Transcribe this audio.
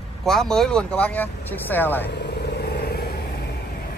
Quá mới luôn các bác nhé, chiếc xe này.